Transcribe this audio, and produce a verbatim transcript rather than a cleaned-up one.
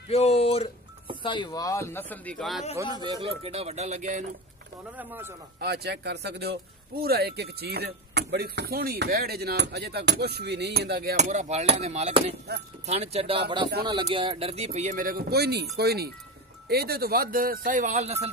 Pure Sahiwal نسل دی گاں۔ تہانوں ویکھ لو کڈا وڈا لگیا ایہنوں۔ آ چیک کر سکدے ہو پورا اک اک چیز۔ بڑی سوہنی وہڑ ہے جناب۔ اجے تک کجھ وی نہیں ایہدا گیا۔ مہرہ پھڑ لیا دے مالک نے۔ تھن چڈا بڑا سوہنا لگیا ہویا۔ ڈردی پئی ہے میرے کول۔ کوئی نہیں، کوئی نہیں۔ ایہدے توں ودھ ساہیوال نسل۔